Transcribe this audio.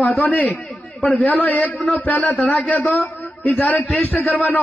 વાંધો નહીં, પણ વહેલો એકનો પહેલા ધડાકે તો એ જયારે ટેસ્ટ કરવાનો.